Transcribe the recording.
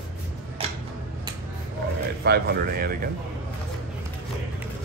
All right, 500 a hand again.